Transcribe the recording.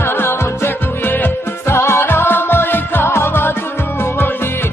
Očekuje, stara majka vatru loži.